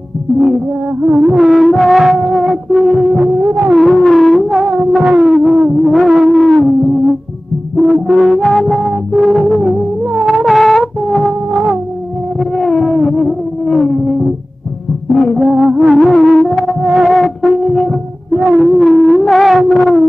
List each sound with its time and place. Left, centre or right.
1.1 s music: centre
3.4 s music: right
3.7 s music: centre
7.7 s music: centre
12.4 s a sound: centre
15.1 s music: centre